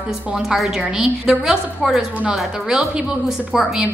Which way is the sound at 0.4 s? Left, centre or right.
Centre.